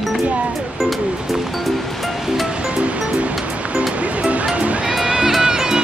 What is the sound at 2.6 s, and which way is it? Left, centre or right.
Music, right.